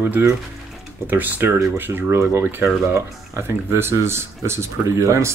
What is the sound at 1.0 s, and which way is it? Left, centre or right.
Speech, right.